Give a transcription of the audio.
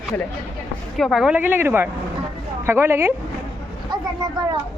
কিয় ভাগৰ লাগিল নেকি তোমাৰ? ভাগৰ লাগিল?